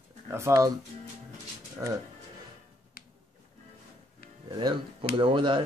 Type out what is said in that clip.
Ja, fan. Jag vet inte, kommer ni ihåg det här?